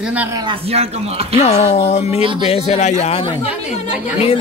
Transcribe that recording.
Una relación como... No, mil veces la Yane. Mil.